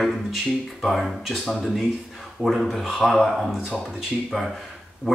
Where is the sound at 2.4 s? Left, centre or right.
Centre.